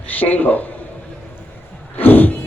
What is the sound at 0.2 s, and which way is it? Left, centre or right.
Speech, left.